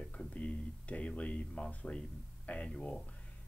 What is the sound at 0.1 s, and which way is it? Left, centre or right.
Speech, left.